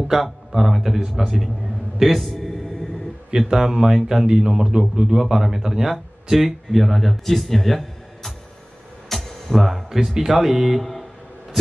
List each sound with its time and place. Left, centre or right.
0.1 s a man's voice: centre
2.4 s music: centre
3.3 s a man's voice: centre
5.2 s a man's voice: centre
9.1 s music: centre
9.8 s speech: centre